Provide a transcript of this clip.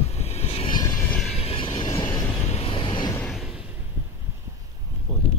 Joder.